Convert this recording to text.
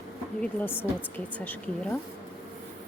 Від Ласоцький це шкіра.